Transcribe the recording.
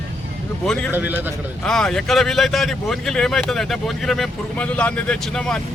ఇప్పుడు భువనగిరి ఎక్కడ వీలైతే అది. భువనగిరి ఏమవుతుంది అంటే భువనగిరి మేము పురుగు మందులు అన్ని తెచ్చినాము.